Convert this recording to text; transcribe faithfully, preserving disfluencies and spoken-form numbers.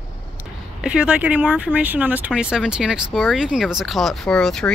If you'd like any more information on this twenty seventeen Explorer, you can give us a call at four oh three,